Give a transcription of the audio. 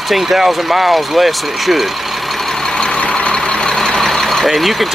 15,000 miles less than it should. And you can